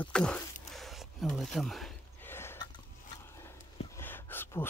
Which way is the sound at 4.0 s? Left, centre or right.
Centre.